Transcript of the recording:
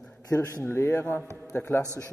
Kirchenlehrer der klassischen